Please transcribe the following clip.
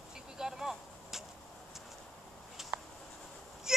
I think we got them all.